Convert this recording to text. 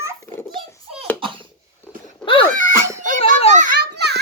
Baba, abla.